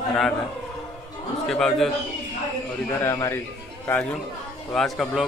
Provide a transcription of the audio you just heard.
ख़राब है, उसके बावजूद। और इधर है हमारी काजू। तो आज का ब्लॉग।